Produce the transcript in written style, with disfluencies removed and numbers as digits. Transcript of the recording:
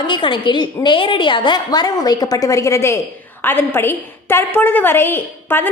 வங்கிக் கணக்கில் நேரடியாக வரவு வைக்கப்பட்டு வருகிறது. அதன்படி தற்பொழுது வரை